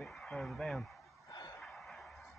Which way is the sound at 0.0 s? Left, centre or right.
Centre.